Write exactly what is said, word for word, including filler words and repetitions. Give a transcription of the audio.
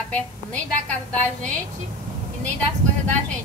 Perto nem da casa da gente e nem das coisas da gente.